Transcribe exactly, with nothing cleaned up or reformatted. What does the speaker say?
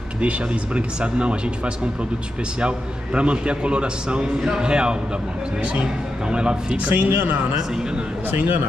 Que deixa ela esbranquiçada. Não, a gente faz com um produto especial para manter a coloração real da moto, né? Sim. Então ela fica com... Sem enganar, né? Sem enganar, exato. Sem enganar.